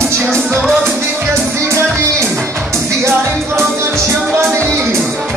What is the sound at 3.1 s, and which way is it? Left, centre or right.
Music, right.